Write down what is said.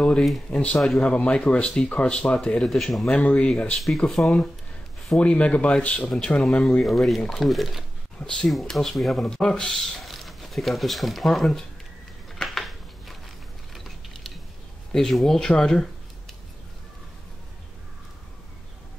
Inside you have a micro SD card slot to add additional memory. You got a speakerphone, 40 megabytes of internal memory already included. Let's see what else we have in the box. Take out this compartment. There's your wall charger.